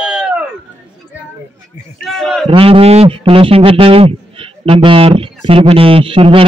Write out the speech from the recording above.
राउरू placing गर्दै number फेरि पनि सुरुबाट।